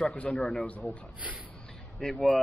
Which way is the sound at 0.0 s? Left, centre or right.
Centre.